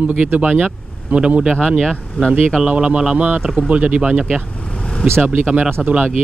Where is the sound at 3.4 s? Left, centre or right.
Right.